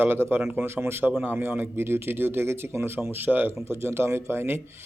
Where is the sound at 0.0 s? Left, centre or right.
Right.